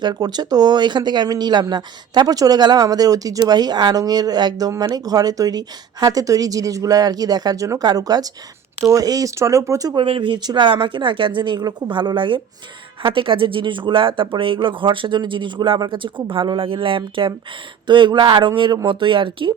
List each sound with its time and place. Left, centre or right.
0.0 s a woman's voice: right
9.9 s speech: right